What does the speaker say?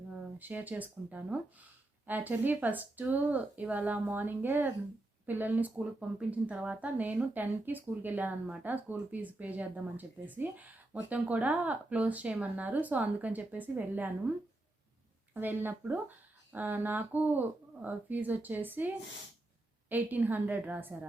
Share చేసుకుంటాను. Actually first ఇవాళ మార్నింగే పిల్లల్ని స్కూల్కి పంపించిన తర్వాత నేను 10కి స్కూల్కి వెళ్ళాను అనమాట. School fee pay చేద్దామని చెప్పేసి మొత్తం కూడా క్లోజ్ చేయమన్నారు. సో అందుకని చెప్పేసి వెళ్ళాను. వెళ్ళినప్పుడు నాకు ఫీజు వచ్చేసి 1800 రాశారు.